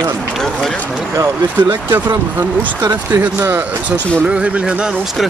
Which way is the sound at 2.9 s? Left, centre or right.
Right.